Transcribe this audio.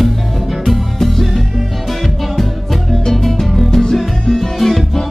(no speech)